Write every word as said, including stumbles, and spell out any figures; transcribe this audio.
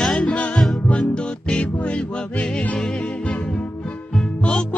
Alma cuando te vuelvo a ver. Oh,